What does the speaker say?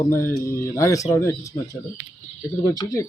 ఈ నాగేశ్వరరావుని ఎక్కించుకుని వచ్చాడు. ఇక్కడికి వచ్చి.